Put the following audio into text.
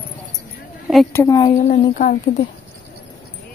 एक ठक नारियल निकाल के दे।